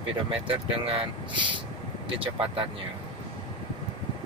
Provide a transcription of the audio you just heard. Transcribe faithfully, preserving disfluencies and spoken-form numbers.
Speedometer dengan kecepatannya.